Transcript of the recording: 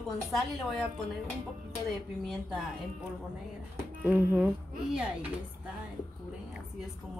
Con sal y le voy a poner un poquito de pimienta en polvo negra. Y ahí está el puré, así es como.